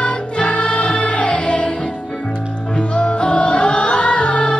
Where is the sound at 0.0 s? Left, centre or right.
Left.